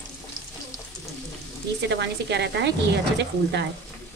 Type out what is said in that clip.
बीच से दबाने से क्या रहता है कि ये अच्छे से फूलता है।